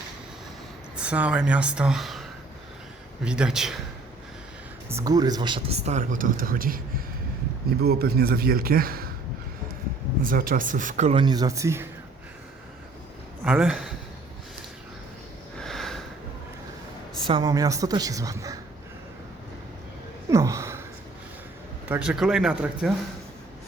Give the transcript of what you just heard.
Całe miasto widać z góry, zwłaszcza to stare, bo to o to chodzi. Nie było pewnie za wielkie za czasów kolonizacji, ale samo miasto też jest ładne. No, także kolejna atrakcja.